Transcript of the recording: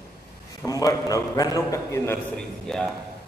99% nurseries या.